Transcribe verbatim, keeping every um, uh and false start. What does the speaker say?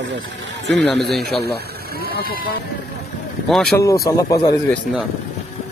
Cümləmizə inşallah. Maşallah olsun, Allah bazarınızı versin ha.